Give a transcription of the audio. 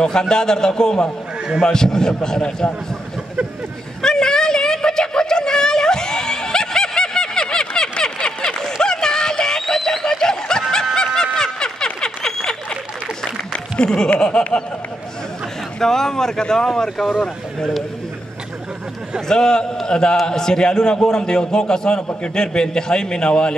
خندا درته کومه د ماشوم لپاره. ښه. دوام ورکه، دوام ورکه وروره. زه دا سریالونه ګورم، د یو دوو کسانو پکې ډېر بې انتهایی مینوال.